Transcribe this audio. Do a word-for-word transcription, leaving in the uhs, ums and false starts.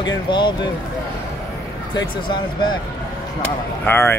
Get involved and takes us on his back. All right.